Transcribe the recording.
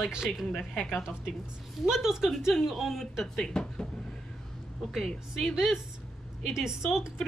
Like shaking the heck out of things. Let us continue on with the thing. Okay, see this? It is salt-free.